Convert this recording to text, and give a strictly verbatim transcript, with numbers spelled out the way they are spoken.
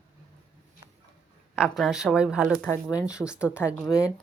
আপনারা সবাই ভালো থাকবেন, সুস্থ থাকবেন।